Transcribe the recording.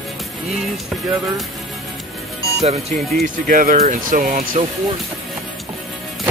E's together, 17 D's together, and so on and so forth.